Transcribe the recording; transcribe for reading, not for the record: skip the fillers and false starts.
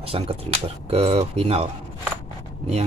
Pasang ke driver, ke final. Ini yang